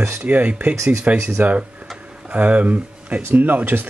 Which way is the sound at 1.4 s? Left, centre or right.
Right.